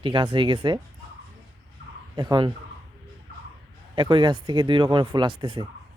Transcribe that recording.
একটি গাছ হয়ে গেছে। এখন একই গাছ থেকে দুই রকমের ফুল আসতেছে।